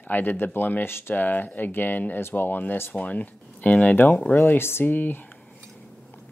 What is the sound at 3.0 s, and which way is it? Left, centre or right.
Speech, left.